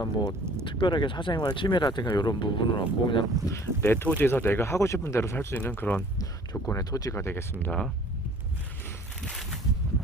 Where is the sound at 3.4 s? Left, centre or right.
Left.